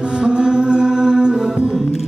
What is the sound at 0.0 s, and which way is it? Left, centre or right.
Music, right.